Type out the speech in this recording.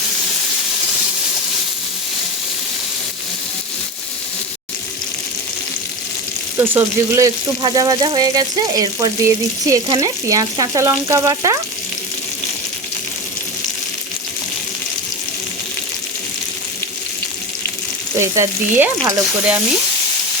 তো সবজিগুলো একটু ভাজা ভাজা হয়ে গেছে, এরপর দিয়ে দিচ্ছি এখানে পেঁয়াজ কাঁচা লঙ্কা বাটা। তো এটা দিয়ে ভালো করে আমি